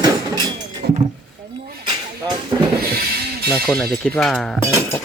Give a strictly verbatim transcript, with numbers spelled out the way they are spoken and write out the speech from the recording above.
บางคนอาจจะคิดว่าเออพก